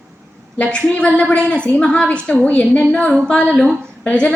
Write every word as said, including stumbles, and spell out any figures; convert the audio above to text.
లక్ష్మీవల్లభుడైన శ్రీ మహావిష్ణువు ఎన్నెన్నో రూపాలలో ప్రజల.